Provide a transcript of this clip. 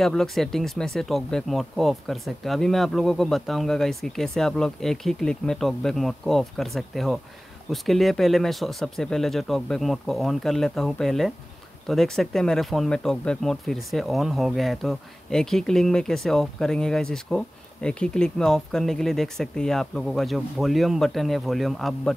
आप लोग सेटिंग्स में से टॉकबैक मोड को ऑफ कर सकते हो। अभी मैं आप लोगों को बताऊंगा गाइस कि कैसे आप लोग एक ही क्लिक में टॉकबैक मोड को ऑफ कर सकते हो। उसके लिए पहले मैं सबसे पहले जो टॉकबैक मोड को ऑन कर लेता हूँ पहले। तो देख सकते हैं मेरे फ़ोन में टॉकबैक मोड फिर से ऑन हो गया है। तो एक ही क्लिक में कैसे ऑफ करेंगे गाइस इसको, एक ही क्लिक में ऑफ करने के लिए देख सकते हैं आप लोगों का जो वॉल्यूम बटन है, volume up button.